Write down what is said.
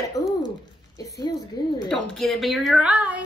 Ooh, it feels good. Don't get it near your eye.